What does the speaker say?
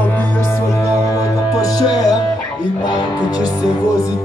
Bio svoj novog Porschea i Marko ćeš se voziti.